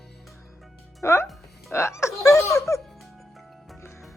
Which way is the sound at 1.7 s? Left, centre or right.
Left.